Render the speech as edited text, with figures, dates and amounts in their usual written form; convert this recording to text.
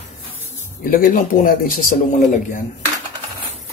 Ilagay lang po natin siya sa lumang lalagyan.